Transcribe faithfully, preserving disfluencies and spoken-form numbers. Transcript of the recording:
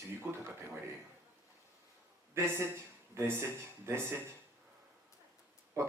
Віку та категорії. десять, десять, десять.